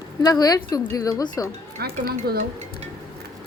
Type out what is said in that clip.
দেখো এর চুক দিল, বুঝছো? আর একটা মাংস দাও।